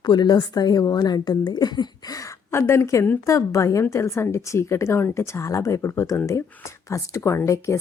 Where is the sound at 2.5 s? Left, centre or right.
Left.